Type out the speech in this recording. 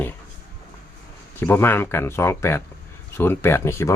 สิบ่มานำกัน28 08นี่สิบ่